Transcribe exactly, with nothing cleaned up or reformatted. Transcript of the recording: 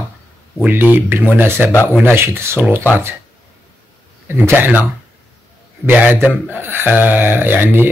واللي بالمناسبة أناشد السلطات نتاعنا بعدم آه يعني.